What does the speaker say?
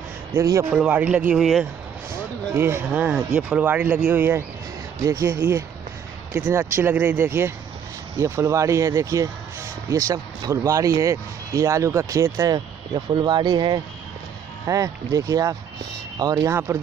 देखिए ये फुलवाड़ी लगी हुई है, ये हाँ ये फुलवाड़ी लगी हुई है। देखिए ये कितनी अच्छी लग रही है। देखिए ये फुलवाड़ी है, देखिए ये सब फुलवाड़ी है। ये आलू का खेत है, ये फुलवाड़ी है देखिए आप। और यहाँ पर।